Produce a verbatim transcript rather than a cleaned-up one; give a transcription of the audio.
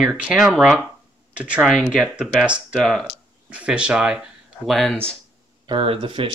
Your camera to try and get the best uh, fisheye lens, or the fish.